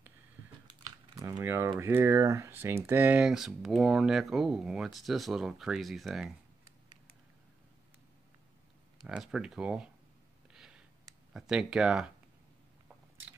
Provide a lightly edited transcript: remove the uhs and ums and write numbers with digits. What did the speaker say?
Then we got over here, same thing, some Warnick. Oh, what's this little crazy thing? That's pretty cool. I think